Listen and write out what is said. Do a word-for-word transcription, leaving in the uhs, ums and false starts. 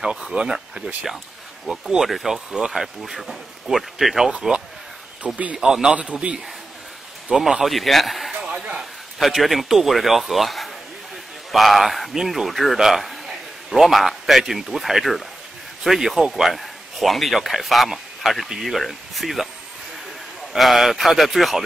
条河那儿，他就想，我过这条河还不是过这条河，To be or not to be，琢磨了好几天，他决定渡过这条河，把民主制的罗马带进独裁制的，所以以后管皇帝叫凯撒嘛，他是第一个人，Caesar。呃，他的最好的。